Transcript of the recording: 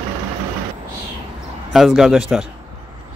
Əziz qardaşlar.